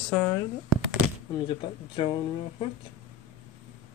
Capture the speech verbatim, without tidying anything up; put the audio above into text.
Side. Let me get that going real quick.